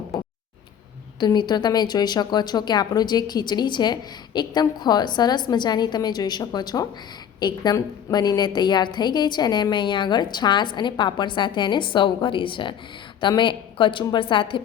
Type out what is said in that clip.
તો મિત્રો, તમે જોઈ શકો છો કે આપણું જે ખીચડી છે એકદમ સરસ મજાની, તમે જોઈ શકો છો, એકદમ બનીને તૈયાર થઈ ગઈ છે. અને મેં અહીંયા આગળ છાશ અને પાપડ સાથે એને સર્વ કરી છે. તમે કચુંબર સાથે.